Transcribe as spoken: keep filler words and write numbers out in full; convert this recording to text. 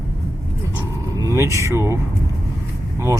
Не чув.